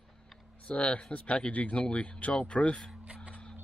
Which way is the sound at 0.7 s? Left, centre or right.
Left.